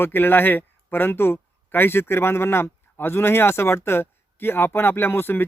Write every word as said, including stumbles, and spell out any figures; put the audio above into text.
केलेला आहे. परंतु काही शेतकरी बांधवांना अजूनही असं वाटतं की आपण आपल्या मोसंबी.